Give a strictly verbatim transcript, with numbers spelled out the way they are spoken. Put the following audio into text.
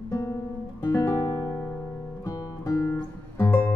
(no speech)